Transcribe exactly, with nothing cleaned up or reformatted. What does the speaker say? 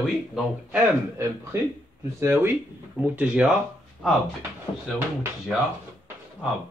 Donc M M prime تساوي المتجهة A B، تساوي المتجهة A B.